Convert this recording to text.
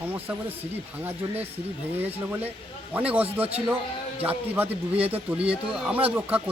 সমস্যা বলে সিঁড়ি ভাঙার জন্যে, সিঁড়ি ভেঙে গেছিলো বলে অনেক অসুবিধা হচ্ছিলো, যাত্রী ফাত্রী ডুবে যেত, তলিয়ে যেত। আমরা রক্ষা।